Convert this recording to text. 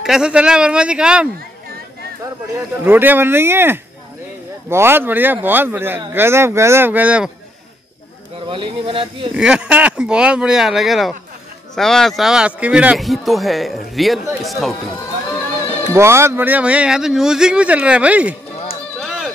कैसा चल रहा है वर्मा जी काम? रोटियां बन रही हैं? बहुत बढ़िया, बहुत बढ़िया, गजब गजब गजब। घरवाली नहीं बनाती है। बहुत बढ़िया, लगे रहो, शाबाश शाबाश, यही तो है रियल स्काउटिंग। बहुत बढ़िया भैया, यहाँ तो म्यूजिक भी चल रहा है भाई।